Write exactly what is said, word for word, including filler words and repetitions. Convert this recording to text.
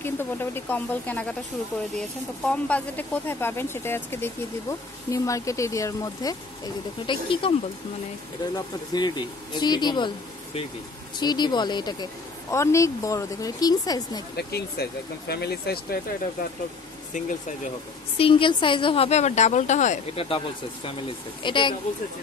কিন্তু মোটামুটি কম্বল কেনাকাটা শুরু করে দিয়েছেন। তো কম বাজেটে কোথায় পাবেন সেটাই আজকে দেখিয়ে দিব নিউ মার্কেট এরিয়ার মধ্যে। এই যে দেখুন, এটা কি কম্বল? মানে এটা হলো আপনার three D, three D বল, three D three D বলে এটাকে। অনেক বড় দেখুন, কিং সাইজ নাকি? এটা কিং সাইজ, একদম ফ্যামিলি সাইজটা এটা। এটা আপনার সিঙ্গেল সাইজে হবে, সিঙ্গেল সাইজও হবে, আবার ডাবলটা হয়। এটা double size, family size. এটা।